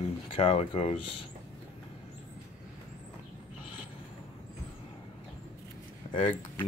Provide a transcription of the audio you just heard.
Calicos. Egg.